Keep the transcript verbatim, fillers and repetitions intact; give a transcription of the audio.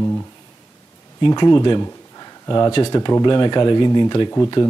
includem aceste probleme care vin din trecut.